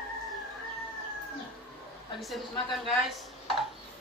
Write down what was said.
Lagi serius makan, guys.